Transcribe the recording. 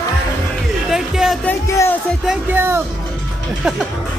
Thank you, thank you, say thank you.